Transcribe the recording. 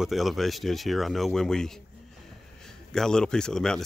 What the elevation is here. I know when we got a little piece of the mountain.